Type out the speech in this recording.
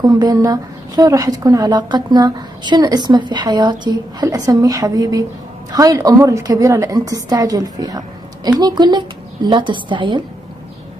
بيننا؟ شلون راح تكون علاقتنا؟ شنو اسمه في حياتي؟ هل أسميه حبيبي؟ هاي الأمور الكبيرة اللي أنت تستعجل فيها. هني يقول لك لا تستعجل.